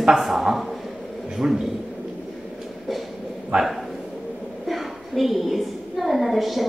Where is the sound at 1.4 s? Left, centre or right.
Centre.